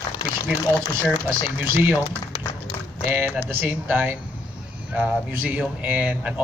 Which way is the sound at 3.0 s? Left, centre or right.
Right.